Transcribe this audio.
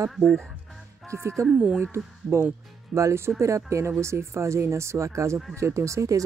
Sabor, que fica muito bom. Vale super a pena você fazer aí na sua casa, porque eu tenho certeza.